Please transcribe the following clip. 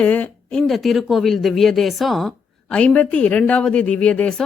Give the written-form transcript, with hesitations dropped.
இந்த திருக்கோவில் திவ்ய தேசம் 52வது திவ்ய தேசம்.